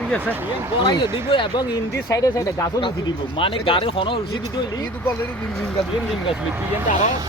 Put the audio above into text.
ইয়ান বড়াইও দিব এবং ইন্দি সাইডে সাইডে গাছও লুকি দিব, মানে গাড়ির হনো অসুবিধা হইলে। নিম গাছ লুকি, ইয়ান আরো।